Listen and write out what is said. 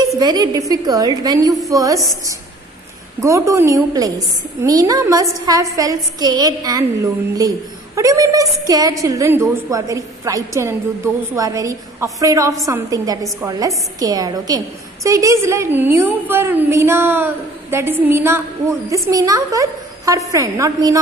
It's very difficult when you first go to a new place. Meena must have felt scared and lonely. What do you mean by scared, children? Those who are very frightened and those who are very afraid of something, that is called as scared. Okay. So it is like new for Meena, that is Meena, oh, this Meena for her friend, not Meena.